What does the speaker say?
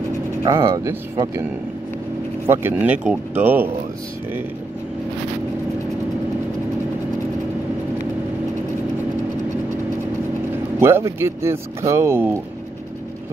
Oh, this fucking nickel does. Hey. Whoever get this code.